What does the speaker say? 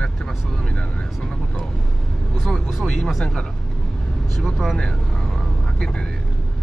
やってますみたいなね、そんなこと嘘を言いませんから。仕事はね、はっきり言ってね。